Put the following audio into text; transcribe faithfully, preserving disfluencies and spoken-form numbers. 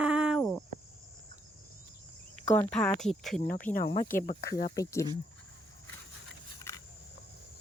า ก่อนพระอาทิตย์ขึ้นเนาะพี่น้องมาเก็บบักเขือไปกิน